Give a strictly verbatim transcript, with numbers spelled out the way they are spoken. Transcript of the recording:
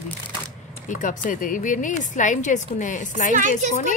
ఈ కప్స్ అయితే ఇవన్నీ స్లైమ్ చేసుకునే స్లైమ్ చేసుకొని.